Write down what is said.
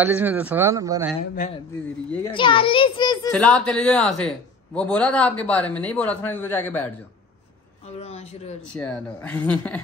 40 में से 16 नंबर है। मैं ये क्या? 40 में से। चलो आप चले जाओ यहाँ से। वो बोला था आपके बारे में, नहीं बोला था ना, उधर जाके बैठ जाओ। अब रोना शुरू हो। चलो।